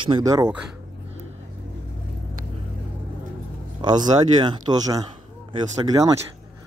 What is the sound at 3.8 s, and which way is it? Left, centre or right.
Speech, centre.